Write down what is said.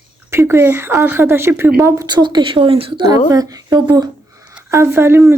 Pique, arkadaşı Pique. Bax, bu çox qəşəng oyunçudur. Bu? Əvvəl, yo bu. Əvvəli.